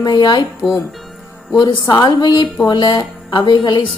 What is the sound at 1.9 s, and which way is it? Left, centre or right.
A woman's voice, left.